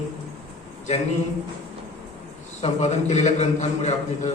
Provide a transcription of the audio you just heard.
ज्यांनी संपादन केलेल्या ग्रंथांमुळे आपण इथं.